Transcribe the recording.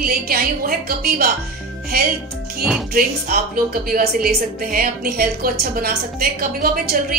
लेके आई हूँ वो है कपीवा हेल्थ की ड्रिंक्स। आप लोग कपीवा से ले सकते हैं, अपनी हेल्थ को अच्छा बना सकते हैं। कपीवा पे चल रही